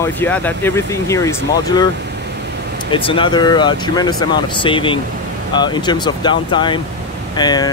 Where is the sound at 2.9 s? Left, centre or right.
Centre.